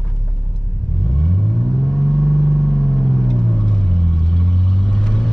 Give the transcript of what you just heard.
(no speech)